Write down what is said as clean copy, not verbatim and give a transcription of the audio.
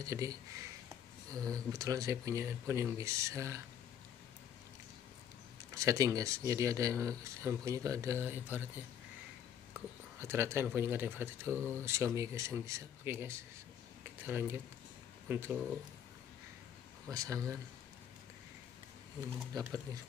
Jadi kebetulan saya punya handphone yang bisa setting guys. Jadi ada handphonenya itu ada infrarednya. Rata-rata handphone yang ada infrared itu Xiaomi guys yang bisa. Oke guys, kita lanjut untuk pemasangan. Ini dapat nih.